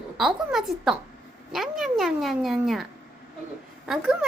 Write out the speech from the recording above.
아구 맛있다. 냠냠냠냠냠냠. 아구.